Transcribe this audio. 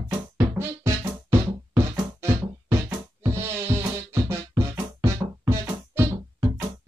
(no speech)